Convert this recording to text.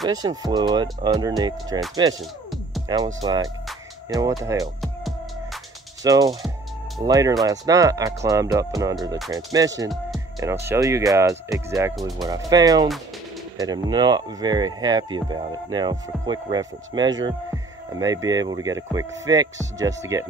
Transmission fluid underneath the transmission. I was like, you know what the hell? So later last night, I climbed up and under the transmission, and I'll show you guys exactly what I found, and I'm not very happy about it. Now, for quick reference measure, I may be able to get a quick fix just to get